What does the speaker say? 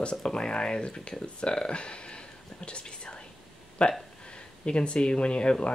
Close up of my eyes because that would just be silly. But you can see when you outline.